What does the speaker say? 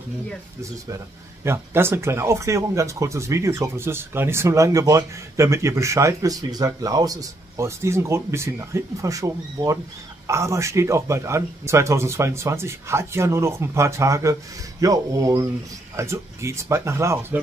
Yes. Das ist better. Ja, das ist eine kleine Aufklärung, ganz kurzes Video. Ich hoffe, es ist gar nicht so lang geworden, damit ihr Bescheid wisst. Wie gesagt, Laos ist aus diesem Grund ein bisschen nach hinten verschoben worden, aber steht auch bald an. 2022 hat ja nur noch ein paar Tage. Ja, und also geht's bald nach Laos.